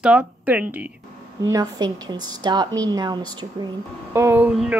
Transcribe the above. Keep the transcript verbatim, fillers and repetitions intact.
Stop Bendy. Nothing can stop me now, Mister Green. Oh no.